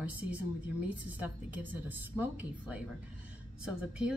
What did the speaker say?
Or season with your meats and stuff that gives it a smoky flavor. So the